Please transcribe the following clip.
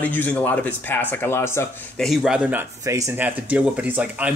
Using a lot of his past, like a lot of stuff that he'd rather not face and have to deal with, but he's like, I'm